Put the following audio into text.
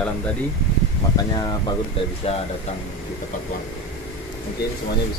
Jalan tadi, makanya Pak Guru tidak bisa datang di tepat waktu. Mungkin semuanya bisa.